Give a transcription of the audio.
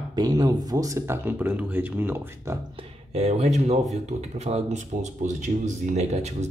Pena você tá comprando o Redmi 9, tá? O Redmi 9, eu tô aqui para falar alguns pontos positivos e negativos.